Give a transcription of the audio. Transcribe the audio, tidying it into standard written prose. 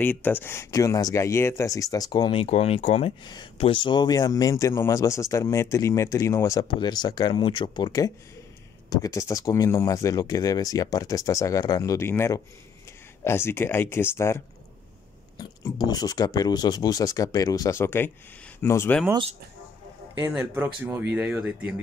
Que unas galletas y estás come y come y come, pues obviamente nomás vas a estar métele y métele y no vas a poder sacar mucho. ¿Por qué? Porque te estás comiendo más de lo que debes y aparte estás agarrando dinero. Así que hay que estar buzos caperuzos, buzas caperuzas, ¿ok? Nos vemos en el próximo video de Tiendita.